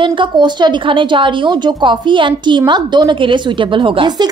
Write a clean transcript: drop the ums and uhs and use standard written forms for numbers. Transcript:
का कोस्टर दिखाने जा रही हूँ जो coffee and T मग दोनों के लिए सुइटेबल होगा। ये 6